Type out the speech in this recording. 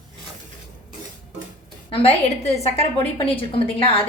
நம்ம எடுத்து சர்க்கரை பொடி பண்ணி வச்சுருக்கோம் பார்த்தீங்களா, அதை.